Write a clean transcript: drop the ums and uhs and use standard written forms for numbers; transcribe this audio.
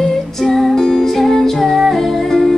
渐坚决。